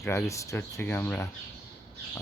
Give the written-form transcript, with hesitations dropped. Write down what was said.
Drug store থেকে আমরা।